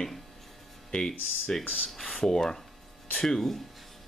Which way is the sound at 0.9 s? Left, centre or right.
Left.